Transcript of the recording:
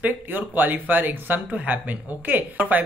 Expect your qualifier exam to happen. Okay, 5.